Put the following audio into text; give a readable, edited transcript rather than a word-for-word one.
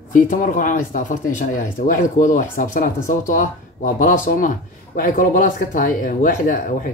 Theta marka waxaan haystaa 45 ayaa haystaa. Waaxda koowaad waa xisaabsanaatan, sababtoo ah waa plus, soo maha? Waxay kaloo plus ka tahay waaxda waxay.